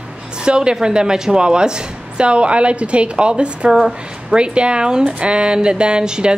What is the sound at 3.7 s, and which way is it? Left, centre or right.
Speech, centre.